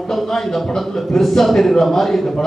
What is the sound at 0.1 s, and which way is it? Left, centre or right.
A man's voice, centre.